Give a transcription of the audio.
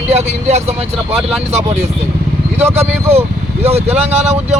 ఇండియాకు సంబంధించిన పార్టీలు అన్ని సపోర్ట్ చేస్తాయి. ఇదొక తెలంగాణ ఉద్యమం.